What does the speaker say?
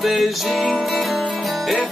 Beijing.